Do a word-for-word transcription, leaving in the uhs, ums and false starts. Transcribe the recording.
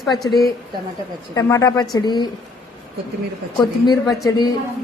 పచ్చడి, టమాటా పచ్చడి, టమాటా పచ్చడి, కొత్తిమీర పచ్చడి, కొత్తిమీర పచ్చడి.